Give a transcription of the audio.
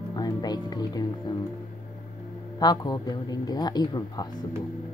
I'm basically doing some parkour building. Is that even possible?